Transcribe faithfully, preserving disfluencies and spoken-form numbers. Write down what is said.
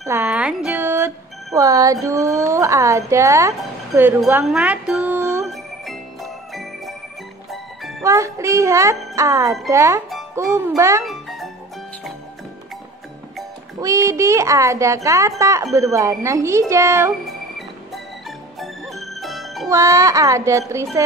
Lanjut. Waduh, ada beruang madu. Wah, lihat, ada kumbang. Widih, ada katak berwarna hijau. Wah, ada triceratops.